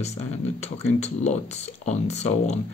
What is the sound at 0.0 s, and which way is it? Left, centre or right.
Speech, left.